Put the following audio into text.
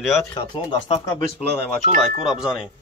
Вилояти Хатлон доставка бесплатная, бачо, лайкора бизанед.